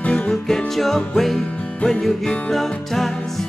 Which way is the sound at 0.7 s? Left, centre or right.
Centre.